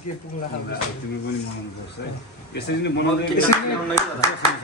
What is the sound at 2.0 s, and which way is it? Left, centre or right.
Speech, left.